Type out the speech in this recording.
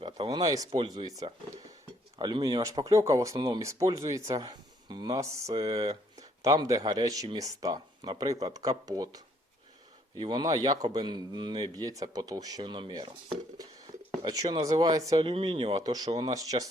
Ребята, вона используется. Алюмінієва шпакльовка в основному используется у нас там, де гарячі міста. Наприклад, капот. І вона якоби не б'ється по толщиномеру. А що називається алюмінієва? То що вона з